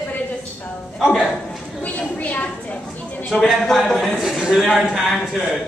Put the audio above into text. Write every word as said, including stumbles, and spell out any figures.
But it just fell. Okay. We reacted. We didn't. So we have five minutes. It's a really hard time to.